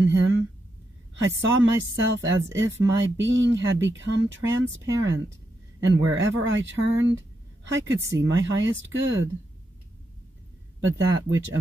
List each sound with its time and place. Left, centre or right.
0.0 s speech: right
10.8 s speech: right